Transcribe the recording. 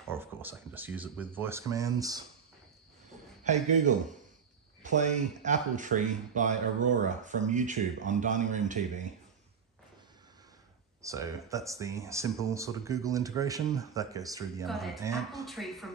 Or of course I can just use it with voice commands. Hey Google, play Apple Tree by Aurora from YouTube on dining room TV. So that's the simple sort of Google integration that goes through the Yamaha amp. Apple Tree from